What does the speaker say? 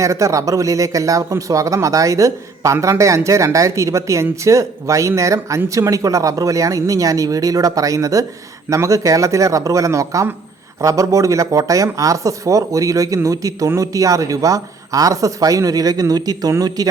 നേരത്തെ റബ്ബർ വിലയിലേക്ക് എല്ലാവർക്കും സ്വാഗതം. അതായത് 12/5/2025 വൈകുന്നേരം 5 മണിക്കുള്ള റബ്ബർ വിലയാണ് ഇന്ന് ഞാൻ ഈ വീഡിയോയിലൂടെ പറയുന്നത്. നമുക്ക് കേരളത്തിലെ റബ്ബർ വില നോക്കാം. റബ്ബർ ബോർഡ് വില കോട്ടയം RSS 4 ഒരു കിലോയ്ക്ക് 196 രൂപ, RSS 5 ഒരു കിലോയ്ക്ക് 192.